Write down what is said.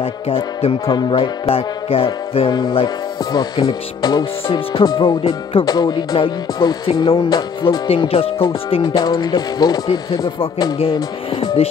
Back at them, come right back at them like fucking explosives. Corroded, corroded, now you floating, no, not floating, just coasting down, devoted to the fucking game. This